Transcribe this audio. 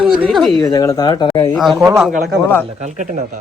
Wait ചെയ്യുക, ഞങ്ങൾ താഴോട്ട് ഇറങ്ങാൻ. ഈ കൊള്ളാം, കൽക്കെട്ടൊന്നും കിളക്കാൻ പറ്റത്തില്ല, കൽക്കെട്ടിനകത്താ.